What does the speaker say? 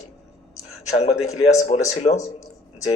সাংবাদিক ইলিয়াস বলেছিল যে।